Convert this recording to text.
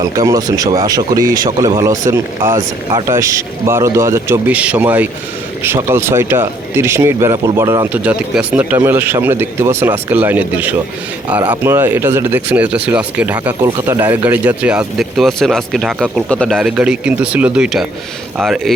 কেমন আছেন সবাই? আশা করি সকলে ভালো আছেন। আজ 28/12/2024, সময় সকাল 6টা 30 মিনিট, বেনাপোল বর্ডার আন্তর্জাতিক প্যাসেঞ্জার টার্মিনালের সামনে দেখতে পাচ্ছেন আজকের লাইনের দৃশ্য। আর আপনারা এটা যেটা দেখছেন, এটা ছিল আজকে ঢাকা কলকাতা ডাইরেক্ট গাড়ির যাত্রী। আজ দেখতে পাচ্ছেন আজকে ঢাকা কলকাতা ডাইরেক্ট গাড়ি কিন্তু ছিল দুইটা। আর এই